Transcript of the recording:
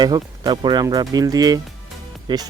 যাই হোক, তারপরে আমরা বিল দিয়ে।